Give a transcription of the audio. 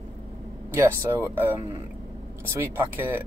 Yeah, so Sweet Packet.